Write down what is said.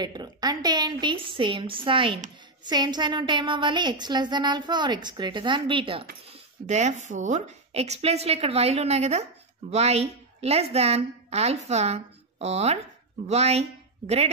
అంటే ఏంటి? Same sign. Same sign ఉంటే ఏమవ్వాలి? X less than alpha or x greater than beta. Therefore x ప్లేస్లో ఇక్కడ వైలు ఉన్నాయి కదా, y less than alpha or y greater.